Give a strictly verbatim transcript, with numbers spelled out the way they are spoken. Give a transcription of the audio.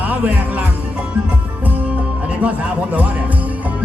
แหวกหลัง อันนี้ภาษาผมแต่ว่าเนี่ย